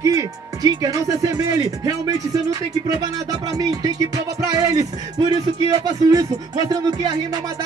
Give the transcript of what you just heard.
Aqui, Tinker, não se assemelhe. Realmente você não tem que provar nada pra mim, tem que provar pra eles. Por isso que eu faço isso, mostrando que a rima é uma.